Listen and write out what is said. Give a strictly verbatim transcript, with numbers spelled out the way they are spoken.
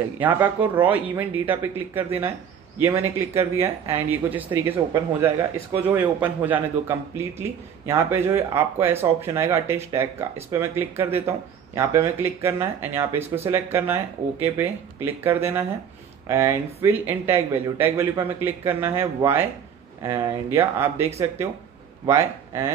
यहाँ पे आपको raw event data पे क्लिक कर देना है। ये मैंने क्लिक कर दिया है एंड ये कुछ इस तरीके से ओपन हो जाएगा। इसको जो है ओपन हो जाने दो कंप्लीटली। यहाँ पे जो है आपको ऐसा ऑप्शन आएगा अटैच टैग का, इस पर मैं क्लिक कर देता हूँ। यहाँ पे हमें क्लिक करना है एंड यहाँ पे इसको सिलेक्ट करना है, ओके पे क्लिक कर देना है and fill in tag value, tag value पे हमें क्लिक करना है वाई एंड या आप देख सकते हो वाई। एंड।